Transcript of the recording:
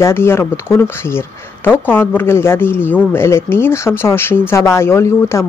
الجدي، يا رب تكونوا بخير. توقعات برج الجدي ليوم الاثنين 25/7 يوليو. تم.